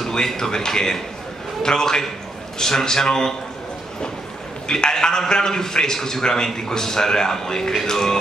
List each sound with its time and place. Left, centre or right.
0.4 s a man's voice: left
4.6 s a man's voice: left